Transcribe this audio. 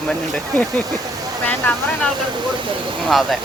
വരുന്നുണ്ട്. വേണ്ട, പറയുന്ന ആൾക്കാർക്ക് കൊടുക്കരുത്. അതെ.